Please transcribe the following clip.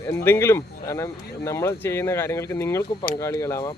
എന്തെങ്കിലും, കാരണം നമ്മൾ ചെയ്യുന്ന കാര്യങ്ങൾക്ക് നിങ്ങൾക്കും പങ്കാളികളാവാം.